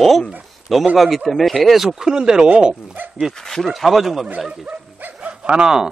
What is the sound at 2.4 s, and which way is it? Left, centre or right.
Speech, right.